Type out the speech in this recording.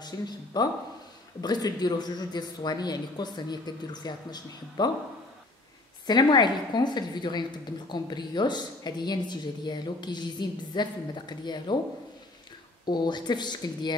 20 حبه. بغيتو ديروه في جوج ديال الصواني، يعني كل صينية كديروا فيها 12 حبه. السلام عليكم. في هذا الفيديو غادي نقدم لكم بريوش. هذه هي النتيجة ديالو، كيجي زين بزاف في المذاق ديالو وحتى في الشكل ديالو.